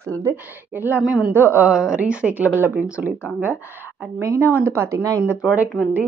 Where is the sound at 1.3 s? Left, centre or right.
Right.